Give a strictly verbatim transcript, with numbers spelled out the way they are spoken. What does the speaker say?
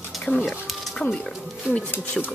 Come here. Come here. Give me some sugar.